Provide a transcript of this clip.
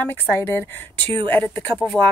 I'm excited to edit the couple vlogs.